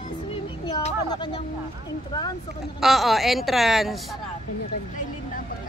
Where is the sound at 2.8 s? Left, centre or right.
Centre.